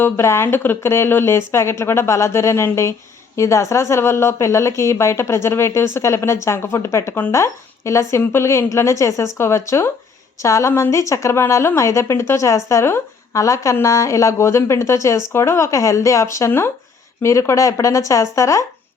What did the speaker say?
Brand కుర్కురేలు, Lay's ప్యాకెట్లు కూడా బలాదూరేనండి. ఈ దసరా సెలవుల్లో పిల్లలకి బయట ప్రిజర్వేటివ్స్ కలిపిన జంక్ ఫుడ్ పెట్టకుండా ఇలా సింపుల్గా ఇంట్లోనే చేసేసుకోవచ్చు. చాలామంది చక్కెర బాణాలు మైదా పిండితో చేస్తారు. అలా కన్నా ఇలా గోధుమ పిండితో చేసుకోవడం ఒక హెల్దీ ఆప్షన్. మీరు కూడా ఎప్పుడైనా చేస్తారా?